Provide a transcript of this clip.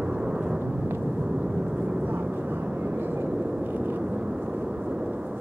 (no speech)